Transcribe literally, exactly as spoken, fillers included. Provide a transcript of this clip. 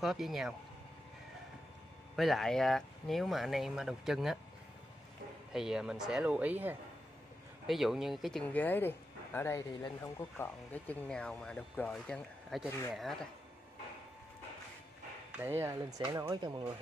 Khớp với nhau. Với lại nếu mà anh em đục chân á thì mình sẽ lưu ý ha. Ví dụ như cái chân ghế đi, ở đây thì Linh không có còn cái chân nào mà đục rồi chân ở trên nhà hết rồi. Để Linh sẽ nói cho mọi người.